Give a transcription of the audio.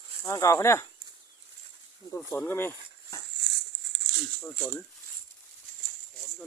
บ้านเก่าเขาเนี่ย ต้นสนก็มี ต้นสน